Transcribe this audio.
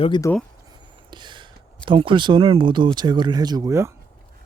여기도 덩쿨손을 모두 제거를 해주고요.